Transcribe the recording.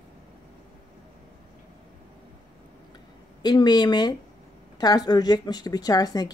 İlmeğimi ters örecekmiş gibi içerisine